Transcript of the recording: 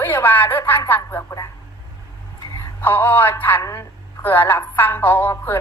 อย่าว่าเด้อทางช้างเผือกพุ้นนะ ผอ. ฉันเพื่อรับฟัง ผอ. เพิ่